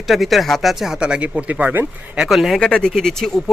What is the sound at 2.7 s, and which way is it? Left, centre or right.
Speech, centre.